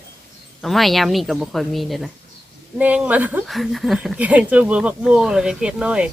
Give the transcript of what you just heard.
หน่อไม้ยามนี้ก็บ่ค่อยมีเลยล่ะ แน่งมัน แกงจูเบอร์ผักโบงแล้วก็เก็ดน้อย